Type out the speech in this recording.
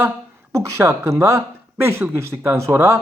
Bu kişi hakkında 5 yıl geçtikten sonra.